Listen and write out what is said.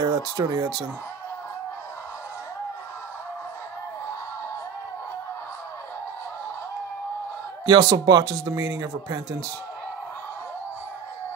That's Jody Hudson. He also botches the meaning of repentance.